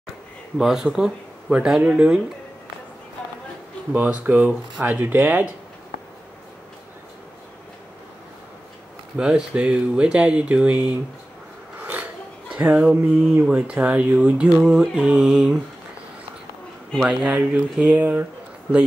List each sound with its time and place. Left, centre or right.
0.6 s speech: centre
3.2 s a sound: centre
3.9 s speech: right
9.1 s speech: centre
11.8 s a sound: right
12.5 s speech: centre
17.0 s speech: centre